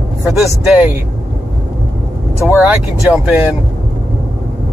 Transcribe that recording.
For this day to where I can jump in.